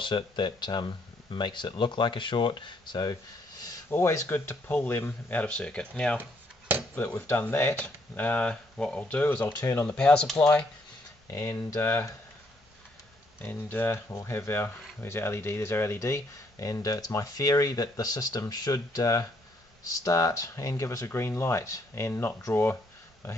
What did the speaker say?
It that makes it look like a short. So always good to pull them out of circuit. Now that we've done that, what I'll do is I'll turn on the power supply, and we'll have our, where's our LED? There's our LED, and it's my theory that the system should start and give us a green light and not draw a